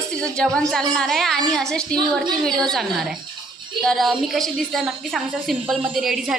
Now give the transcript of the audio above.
तिचं जेवण चालणार आहे आणि असेच टीव्हीवरती व्हिडिओ चालणार आहे. तर मी कशी दिसते नक्की सांगता. सिम्पलमध्ये रेडी झाली.